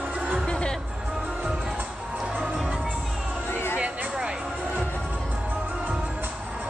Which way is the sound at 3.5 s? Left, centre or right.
Left.